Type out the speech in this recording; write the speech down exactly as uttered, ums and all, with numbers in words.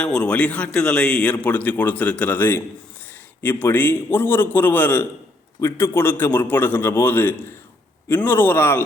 ஒரு வழிகாட்டுதலை ஏற்படுத்தி கொடுத்திருக்கிறது. இப்படி ஒருவருக்கொருவர் விட்டு கொடுக்க முற்படுகின்ற போது இன்னொருவரால்.